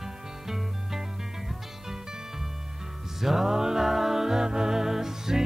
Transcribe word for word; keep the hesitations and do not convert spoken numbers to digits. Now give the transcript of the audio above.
Is all I'll ever see.